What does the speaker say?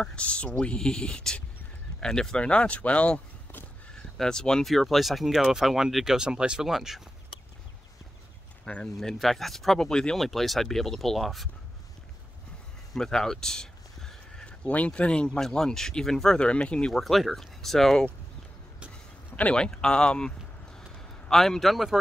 Sweet. And if they're not, well, that's one fewer place I can go if I wanted to go someplace for lunch. And in fact, that's probably the only place I'd be able to pull off without lengthening my lunch even further and making me work later. So anyway, I'm done with work.